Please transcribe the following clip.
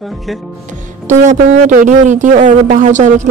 तो यहाँ पे मैं रेडी हो रही थी और बाहर जाने के लिए।